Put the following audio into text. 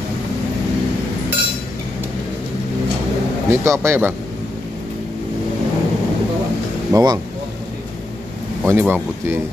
Ini tuh apa ya, Bang? Bawang. Oh, ini bawang putih.